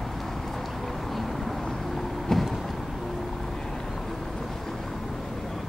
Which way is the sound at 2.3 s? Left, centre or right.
Centre.